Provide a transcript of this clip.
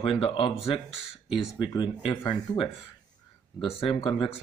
When the object is between f and 2f, the same convex